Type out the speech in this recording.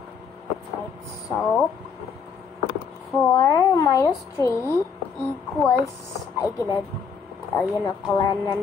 Right, so 4 minus 3 equals, I gonna color.